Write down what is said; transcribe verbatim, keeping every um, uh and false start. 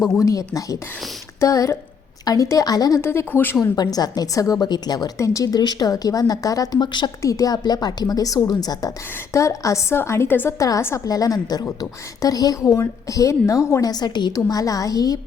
बघून येत नाहीत. तर आणि ते आल्यानंतर ते खुश होऊन पण जात नाहीत सगळं बघितल्यावर. त्यांची दृष्ट किंवा नकारात्मक शक्ती ते आपल्या पाठीमागे सोडून जातात. तर असं आणि त्याचा त्रास आपल्याला नंतर होतो. तर हे हो हे न होण्यासाठी तुम्हाला ही.